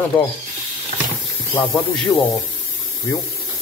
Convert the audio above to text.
Ó, lavando o jiló, viu?